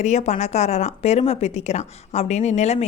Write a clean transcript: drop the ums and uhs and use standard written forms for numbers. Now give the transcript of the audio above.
பெரிய பணக்காரரான், பெருமை பீத்திக்கிறான் அப்படின்னு நிலைமை.